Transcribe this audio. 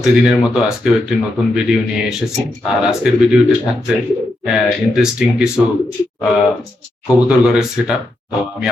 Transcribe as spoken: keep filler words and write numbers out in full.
প্রতিদিনের মতো আজকেও একটি নতুন ভিডিও নিয়ে এসেছি। আর আজকের ভিডিওতে থাকছে ইন্টারেস্টিং কিছু কবুতর ঘরের সেট। তো আমি।